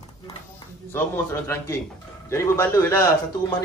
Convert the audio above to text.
Semua masuk dalam trunking. Jadi berbaloi lah satu rumah ni.